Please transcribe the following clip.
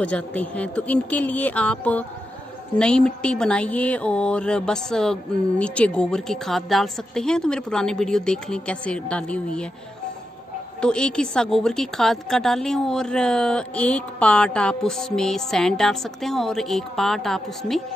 हो जाते हैं। तो इनके लिए आप नई मिट्टी बनाइए और बस नीचे गोबर की खाद डाल सकते हैं। तो मेरे पुराने वीडियो देख लें कैसे डाली हुई है। तो एक हिस्सा गोबर की खाद का डालें और एक पार्ट आप उसमें सैंड डाल सकते हैं और एक पार्ट आप उसमें।